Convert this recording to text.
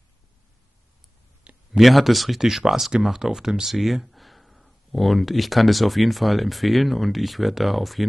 Mir hat es richtig Spaß gemacht auf dem See und ich kann das auf jeden Fall empfehlen und ich werde da auf jeden